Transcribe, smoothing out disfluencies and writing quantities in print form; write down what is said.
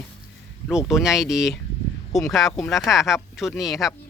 ลูกตัวใหญ่ดี คุ้มค่าคุ้มราคาครับ ชุดนี้ครับ